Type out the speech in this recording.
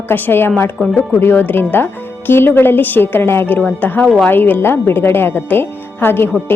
ಕಷಾಯ ಮಾಡಿಕೊಂಡು ಕುಡಿಯೋದ್ರಿಂದ ಕೀಲುಗಳಲ್ಲಿ ಶೇಖರಣೆ ಆಗಿರುವಂತಹ ವಾಯುವೆಲ್ಲ ಬಿಡುಗಡೆ ಆಗುತ್ತೆ. ಹಾಗೆ ಹೊಟ್ಟೆ.